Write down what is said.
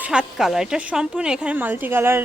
7 colour. এটা সম্পূর্ণ এখানে মাল্টি কালার।